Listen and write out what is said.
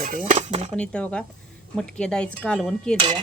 मी पण इथं बघा मटकी डाळीचं कालवण केलं या.